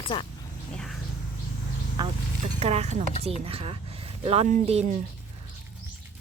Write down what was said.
จะนี่ค่ะ เอาตะกร้าขนมจีนนะคะล่อนดิน